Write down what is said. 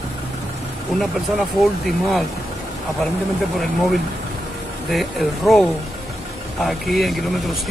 Una persona fue ultimada, aparentemente por el móvil del robo, aquí en kilómetro